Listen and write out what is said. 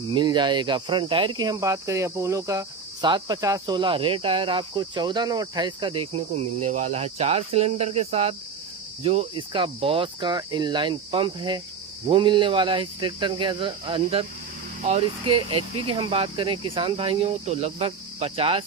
मिल जाएगा। Front tyre की हम बात करें अपोलो का 750/16 रेड टायर आपको 14/9/28 का देखने को मिलने वाला है। 4 सिलेंडर के साथ जो इसका बॉस का इनलाइन पंप है वो मिलने वाला है इस ट्रैक्टर के अंदर। और इसके HP की हम बात करें किसान भाइयों तो लगभग 50